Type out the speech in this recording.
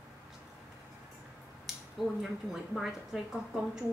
អូញ៉ាំជាមួយបាយទឹកត្រីកោះកុងជូរ។